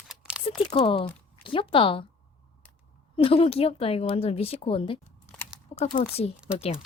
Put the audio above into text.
스티커. 귀엽다. 너무 귀엽다. 이거 완전 미시코어인데? 포카 파우치 볼게요.